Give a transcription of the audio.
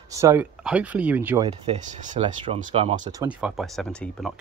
So hopefully you enjoyed this Celestron SkyMaster 25x70 binocular.